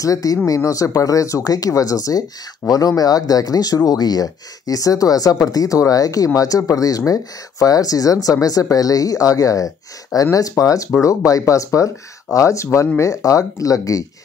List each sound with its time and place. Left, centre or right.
0.0 s speech: left